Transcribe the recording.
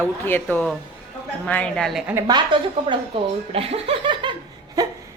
ઉઠીએ તો માઇન્ડ હાલે. અને બા તો જો કપડાં સુકવવા ઉપડા.